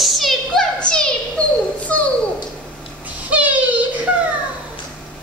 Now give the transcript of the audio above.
是官职不足，替他。